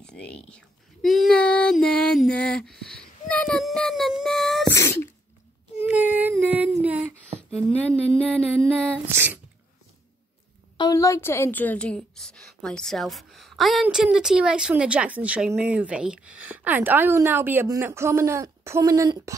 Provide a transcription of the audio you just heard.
Na na na na na na na na na na na na na na na na. I would like to introduce myself. I am Tim the T-Rex from the Jackson Show movie, and I will now be a prominent.